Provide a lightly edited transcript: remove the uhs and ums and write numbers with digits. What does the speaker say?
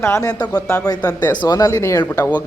ನಾನೇ ಅಂತ ಗೊತ್ತಾಗೋಯ್ತಂತೆ. ಸೋನಾಲಿನೇ ಹೇಳ್ಬಿಟ್ಟ ಹೋಗಿ.